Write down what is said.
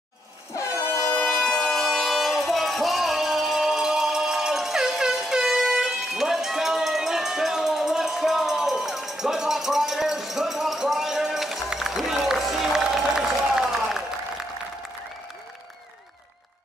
Pedal the cars! Let's go, let's go, let's go! Good luck, riders, good luck, riders. We will see you at the finish line.